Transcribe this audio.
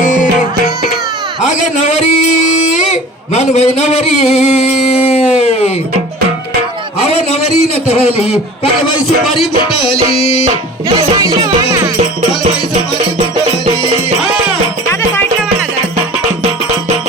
अग नवरी मानबाई नवरी, अव नवरी नटली, कालबाई सुपारी फुटली, कालबाई सुपारी फुटली. हा. दादा, साईडला व्हा ना जरासं.